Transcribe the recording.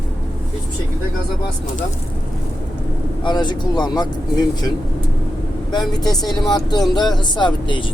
Hiçbir şekilde gaza basmadan aracı kullanmak mümkün. Ben vitesi elime attığımda hız sabitleyici.